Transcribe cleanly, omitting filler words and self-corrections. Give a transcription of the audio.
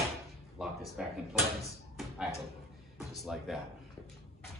Lock this back in place. I hope, just like that.